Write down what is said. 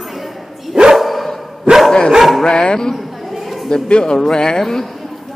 There's a ramp. They built a ramp.